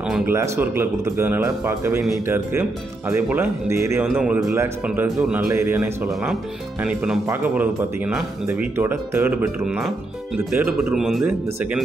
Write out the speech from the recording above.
Class ஒர்க்கில் கொடுத்துருக்கிறதுனால பார்க்கவே நீட்டாக இருக்குது. அதே போல் இந்த ஏரியா வந்து உங்களுக்கு ரிலாக்ஸ் பண்ணுறதுக்கு ஒரு நல்ல ஏரியானே சொல்லலாம். அண்ட் இப்போ நம்ம பார்க்க போகிறது பார்த்திங்கன்னா இந்த வீட்டோட தேர்டு பெட்ரூம் தான். இந்த தேர்டு பெட்ரூம் வந்து இந்த செகண்ட்